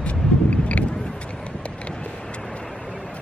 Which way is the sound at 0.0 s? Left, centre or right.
Left.